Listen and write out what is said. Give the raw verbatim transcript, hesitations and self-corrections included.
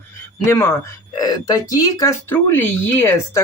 Нема. Е, Такі каструлі є з.